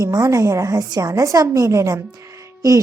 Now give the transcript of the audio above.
హిమాలయ రహస్యాల సమ్మేళనం. ఈ